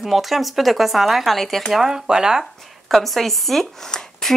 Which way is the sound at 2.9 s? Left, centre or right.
Centre.